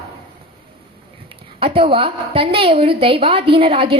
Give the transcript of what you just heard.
ಅಥವಾ ತಂದೆಯವರು ದೈವಾಧೀನರಾಗಿ.